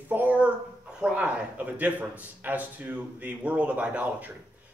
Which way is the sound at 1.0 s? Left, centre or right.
Centre.